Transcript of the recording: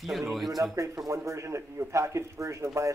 So when you do an Leute. upgrade from one version of your packaged version of